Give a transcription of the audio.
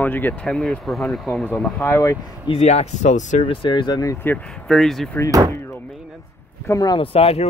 You get 10 liters per 100 kilometers on the highway. Easy access to all the service areas underneath here. Very easy for you to do your own maintenance. Come around the side here.